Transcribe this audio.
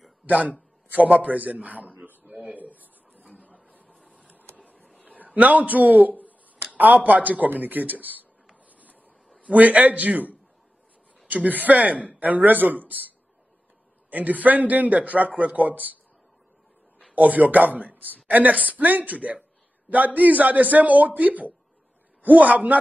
than former President Mahama. Now to our party communicators, we urge you to be firm and resolute in defending the track records of your government and explain to them that these are the same old people who have not.